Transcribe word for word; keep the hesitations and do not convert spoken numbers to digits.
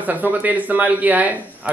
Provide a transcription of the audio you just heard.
सरसों का तेल इस्तेमाल किया है।